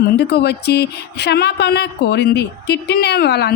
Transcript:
ముందుకు వచ్చి క్షమాపణ కోరింది. తిట్టిన వాళ్ళ.